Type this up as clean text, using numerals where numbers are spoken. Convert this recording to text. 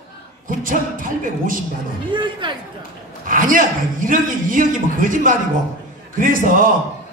9,850만 원. 2억이다. 아니야, 1억이 2억이 뭐 거짓말이고. 그래서.